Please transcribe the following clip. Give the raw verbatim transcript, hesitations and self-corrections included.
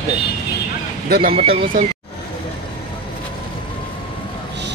নাম্বারটা বলছেন।